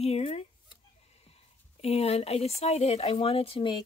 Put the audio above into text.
Here, and I decided I wanted to make